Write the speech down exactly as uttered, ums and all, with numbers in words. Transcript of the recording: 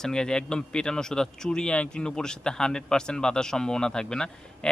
একদম পেটানো সুতা, চুড়ি আংটি নুপুরের সাথে হান্ড্রেড পার্সেন্ট বাঁধার সম্ভাবনা থাকবে না।